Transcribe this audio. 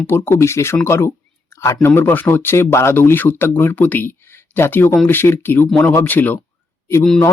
সম্পর্ক বিশ্লেষণ করো। 8 নম্বর প্রশ্ন হচ্ছে বারদৌলি সত্যাগ্রহের প্রতি জাতীয় কংগ্রেসের কিরূপ মনোভাব ছিল? এবং 9